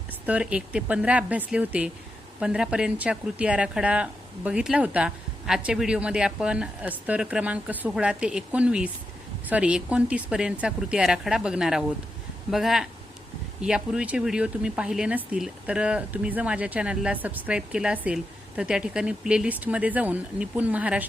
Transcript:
स्तर 1 ते 15 अभ्यासले होते. 15पर्यंतच्या कृती आराखडा बघितला होता. आजच्या व्हिडिओमध्ये आपण स्तर क्रमांक 16 ते 19, सॉरी, 29पर्यंतचा कृती आराखडा बघणार आहोत. बघा, यापूर्वीचे व्हिडिओ तुम्ही पाहिले नसतील तर तुम्ही जर माझ्या चॅनलला सबस्क्राईब केला असेल तर त्या ठिकाणी प्लेलिस्टमध्ये जाऊन निपुण महाराष्ट्र.